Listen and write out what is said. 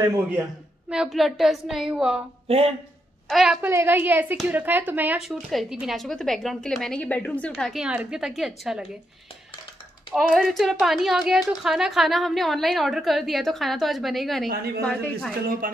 Time हो गया। मेरा ब्लड टेस्ट नहीं हुआ। और आपको लगेगा ये ऐसे क्यों रखा है, तो मैं यहाँ शूट करी थी बीनाशा को, तो बैकग्राउंड के लिए मैंने ये बेडरूम से उठा के यहाँ रख दिया ताकि अच्छा लगे। और चलो पानी आ गया है तो खाना हमने ऑनलाइन ऑर्डर कर दिया है, तो खाना तो आज बनेगा नहीं, बाहर का ही खाएंगे।